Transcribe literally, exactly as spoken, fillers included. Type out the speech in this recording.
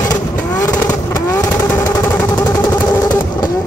(no speech)